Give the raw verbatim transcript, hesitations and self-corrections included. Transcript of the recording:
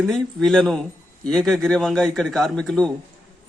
వీళ్ళను ఏకగ్రీవంగా ఇక్కడి కార్మికులు.